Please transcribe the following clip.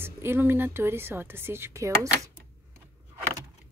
Iluminadores, ó, da City Girls.